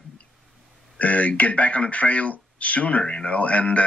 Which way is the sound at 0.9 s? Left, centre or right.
Left.